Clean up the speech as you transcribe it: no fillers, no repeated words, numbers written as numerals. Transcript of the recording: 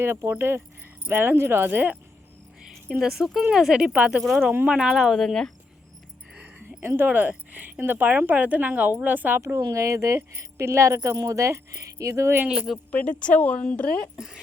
போட்டு விளைஞ்சிடும் அது. இந்த சுக்குங்காய் செடி பார்த்து கூட ரொம்ப நாள் ஆகுதுங்க. இந்த பழம் பழத்தை நாங்கள் அவ்வளோ சாப்பிடுவோங்க. இது பில்லாக இருக்கும் போதே இதுவும் எங்களுக்கு பிடிச்ச ஒன்று.